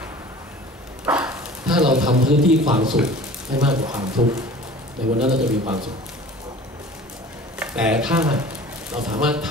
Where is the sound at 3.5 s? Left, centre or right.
Centre.